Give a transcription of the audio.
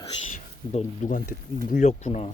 씨, 너 누구한테 물렸구나.